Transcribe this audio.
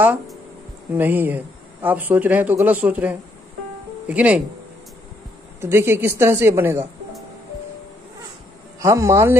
नहीं है। आप सोच रहे हैं तो गलत सोच रहे हैं, ठीक है नहीं? तो देखिए किस तरह से ये बनेगा। हम मान लें।